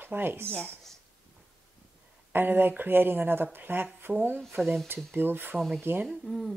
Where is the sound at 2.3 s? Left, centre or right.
Right.